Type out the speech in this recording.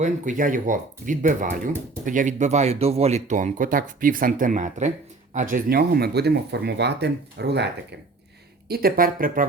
Я його відбиваю. Я відбиваю доволі тонко, так в пів сантиметри, адже з нього ми будемо формувати рулетики. І тепер приправляємо.